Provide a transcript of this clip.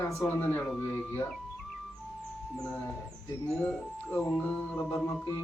രാസവളം തന്നെയാണ് ഉപയോഗിക്കുക. പിന്നെ തെങ്ങ്, കവുങ്ങ്, റബ്ബറിനൊക്കെ.